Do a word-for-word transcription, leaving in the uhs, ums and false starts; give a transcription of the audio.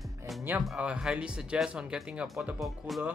And yep, I highly suggest on getting a portable cooler.